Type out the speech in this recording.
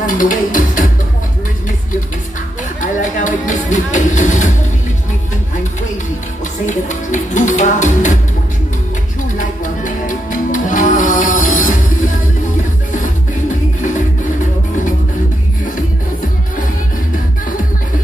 And the waves, the water is mischievous. I like how it misbehaves. The village may think I'm crazy or say that I drove too far. But what you like, well, there you are. The island gives us what we need. No one.